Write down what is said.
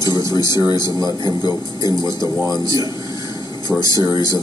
2 or 3 series and let him go in with the ones for a series. And